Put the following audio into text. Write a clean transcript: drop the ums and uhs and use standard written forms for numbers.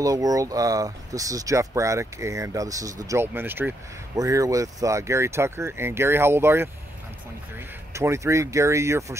Hello world, this is Jeff Bradach, and this is the Jolt Ministry. We're here with Gary Tucker. And Gary, how old are you? I'm 23. 23. Gary, you're from